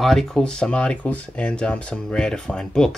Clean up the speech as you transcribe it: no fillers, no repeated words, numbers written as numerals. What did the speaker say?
Articles, some articles, and some rare to find books.